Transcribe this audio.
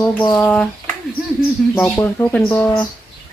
รบ่ บอกเบอร์โทรเพิ่นบ่